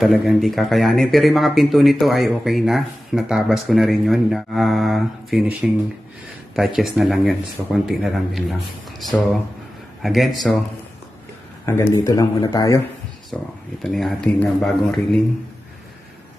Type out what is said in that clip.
Talagang di kakayanin. Pero yung mga pinto nito ay okay na. Natabas ko na rin yun. Finishing touches na lang yun. So, konti na lang din lang. So, again, so, hanggang dito lang muna tayo. So, ito na yung ating bagong railing.